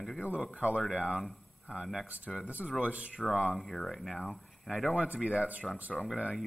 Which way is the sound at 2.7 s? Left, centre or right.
Right.